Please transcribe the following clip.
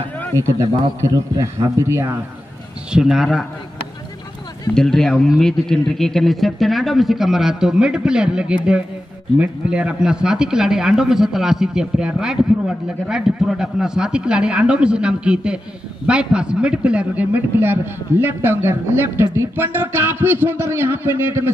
एक दबाव के रूप रे हाबिरिया सुनारा दिल रे उम्मीद किन रिके कने सब तेनाडो में से कमरा तो मिड प्लेयर लगे दे। मिड प्लेयर अपना साथी खिलाड़ी आंडो में से तलाशी थे player right forward लगे, राइट फॉरवर्ड अपना साथी खिलाड़ी आंडो में से नाम की थे। Bypass mid player लगे, mid player left winger left defender काफी सुंदर यहाँ पे नेट में।